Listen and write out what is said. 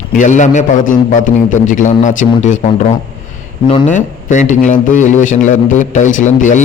எல்லாமே பக்கத்துலேருந்து பார்த்து நீங்கள் தெரிஞ்சுக்கலாம் என்ன சிமெண்ட் யூஸ் பண்ணுறோம். இன்னொன்று பெயிண்டிங்லேருந்து, எலிவேஷன்லேருந்து, டைல்ஸ்லேருந்து.